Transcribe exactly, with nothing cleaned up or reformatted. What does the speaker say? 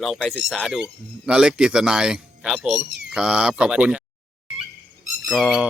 ลองไปศึกษาดู นาเล็กกฤษณัย ครับผม ครับ ขอบคุณ สวัสดีครับ ก็